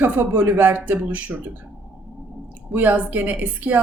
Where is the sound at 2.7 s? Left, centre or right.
Right.